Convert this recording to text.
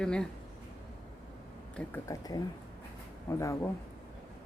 그러면 될 것 같아요. 옷하고.